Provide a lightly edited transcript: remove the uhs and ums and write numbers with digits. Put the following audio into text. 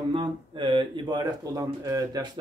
İbarət olan dərslər.